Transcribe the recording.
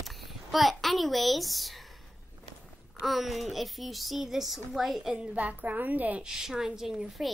But anyways, if you see this light in the background and it shines in your face.